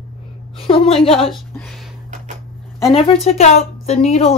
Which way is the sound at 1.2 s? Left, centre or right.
Centre.